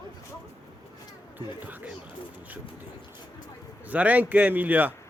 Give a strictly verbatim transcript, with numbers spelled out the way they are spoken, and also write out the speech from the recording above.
Tu takie ma ludzie budynki. Za rękę, Emilia!